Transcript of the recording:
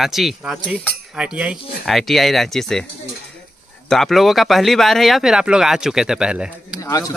Ranchi, Ranchi ITI Ranchi से। तो आप लोगों का पहली बार है या फिर आप लोग आ चुके थे पहले?